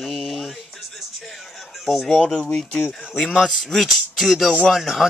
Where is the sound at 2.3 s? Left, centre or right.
Centre.